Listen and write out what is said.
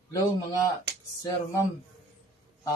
Hello mga sir, ma'am.